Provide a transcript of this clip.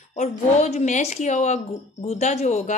और वो जो मैश किया हुआ गूदा जो होगा।